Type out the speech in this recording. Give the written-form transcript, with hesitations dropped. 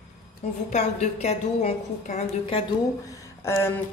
On vous parle de cadeaux en coupe, hein, de cadeaux.